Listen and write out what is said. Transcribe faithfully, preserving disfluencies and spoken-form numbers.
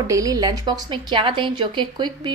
Daily lunch box में क्या दें जो कि क्विक भी।